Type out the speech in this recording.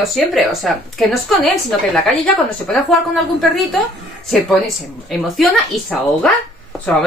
Siempre, o sea, que no es con él, sino que en la calle ya cuando se pone a jugar con algún perrito, se pone, se emociona y se ahoga.